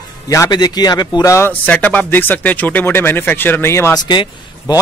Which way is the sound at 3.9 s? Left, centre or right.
Left.